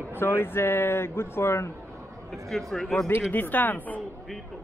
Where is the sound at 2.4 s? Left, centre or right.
Centre.